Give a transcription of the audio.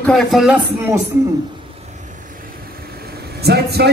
Türkei verlassen mussten. Seit zwei